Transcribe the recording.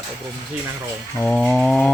อบรมที่นางรอง อ๋อ